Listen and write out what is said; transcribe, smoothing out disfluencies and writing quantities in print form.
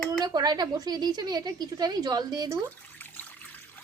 উনুনে কড়াইটা বসিয়ে দিয়েছি আমি, এটা কিছুটা আমি জল দিয়ে দেবো।